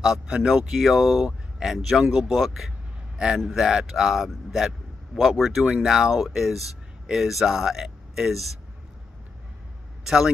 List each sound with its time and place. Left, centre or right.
0.0 s speech: centre
10.0 s a man's voice: centre